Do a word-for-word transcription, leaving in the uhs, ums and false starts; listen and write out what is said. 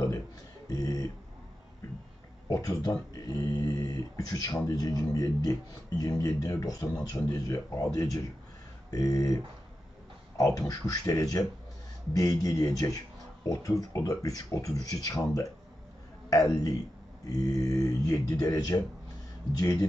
E, otuzdan e, üçü çıxan deyəcək iyirmi yeddi, iyirmi yeddini doxsandan çıxan deyəcək A deyəcək e, altmış üç dərəcə, B eləyəcək otuz, o da üç, otuz üçü çıxanda əlli yeddi dərəcə, C D.